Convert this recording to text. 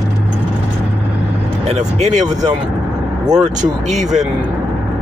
And if any of them were to even